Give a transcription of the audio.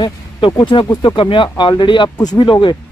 तो कुछ ना कुछ तो कमियां ऑलरेडी आप कुछ भी लोगे।